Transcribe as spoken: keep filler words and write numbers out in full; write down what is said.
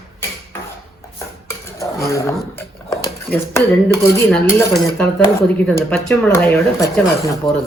அவ்வளோதான். ஜஸ்ட்டு ரெண்டு கொதி நல்லா கொஞ்சம் தள தளன்னு கொதிக்கிட்டு அந்த பச்சை மிளகாயோட பச்சை வாசனை போகிறது.